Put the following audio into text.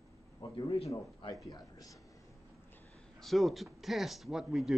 of the original IP address. So to test what we do,